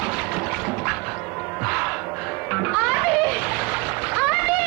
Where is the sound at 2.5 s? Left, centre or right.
Centre.